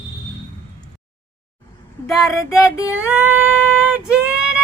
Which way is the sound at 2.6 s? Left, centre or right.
Centre.